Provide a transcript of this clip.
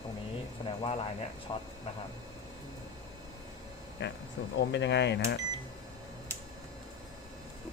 ตรงนี้แสดงว่าลายเนี้ยช็อตนะครับ เนี่ย0 โอห์มเป็นยังไงนะฮะ